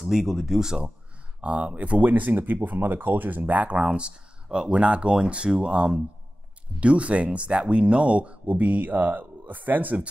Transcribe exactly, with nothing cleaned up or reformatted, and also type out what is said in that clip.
Legal to do so. Um, if we're witnessing the people from other cultures and backgrounds, uh, we're not going to um, do things that we know will be uh, offensive.